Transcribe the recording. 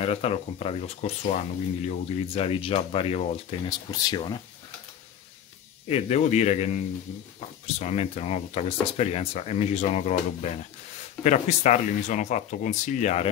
In realtà li ho comprati lo scorso anno, quindi li ho utilizzati già varie volte in escursione e devo dire che personalmente non ho tutta questa esperienza e mi ci sono trovato bene. Per acquistarli mi sono fatto consigliare.